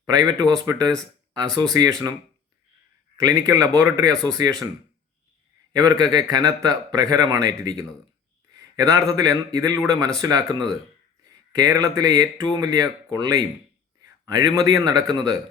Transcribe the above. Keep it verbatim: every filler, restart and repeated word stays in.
Private hospitals അസോസിയേഷനും clinical laboratory association ഇവർക്കൊക്കെ കനത്ത പ്രഹരമാണ് ഏറ്റിരിക്കുന്നത്. യഥാർത്ഥത്തിൽ ഇതിലൂടെ മനസ്സിലാക്കുന്നത് കേരളത്തിലെ ഏറ്റവും വലിയ കൊള്ളയും അഴിമതിയും നടക്കുന്നത്.